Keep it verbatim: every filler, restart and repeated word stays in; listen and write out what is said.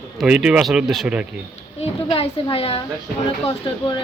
তো ইউটিউবে আসার উদ্দেশ্যটা কি? ইউটিউবে আইসে ভাইয়া, অনেক কষ্ট করে।